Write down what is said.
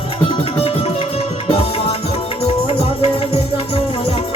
બ્રહ્માનંદ બોલાવે વિષ્ણુ.